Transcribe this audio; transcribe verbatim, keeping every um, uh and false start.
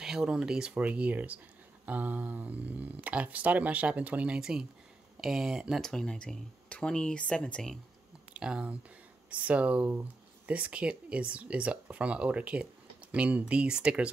Held on to these for years. Um, I started my shop in twenty nineteen, and not twenty nineteen, twenty seventeen. Um, so this kit is, is from an older kit. I mean, these stickers.